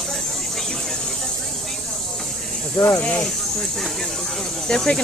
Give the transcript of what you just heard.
They're picking.